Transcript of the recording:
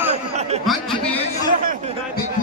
मंच पे।